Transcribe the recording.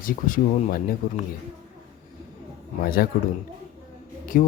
राजीखुशी होऊन मान्य करून घे. माझ्याकडून किंवा.